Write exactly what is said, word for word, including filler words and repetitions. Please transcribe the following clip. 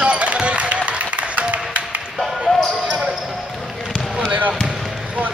Emily.